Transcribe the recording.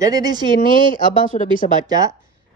Jadi di sini abang sudah bisa baca.